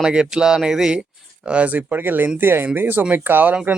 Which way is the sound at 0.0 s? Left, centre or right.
Centre.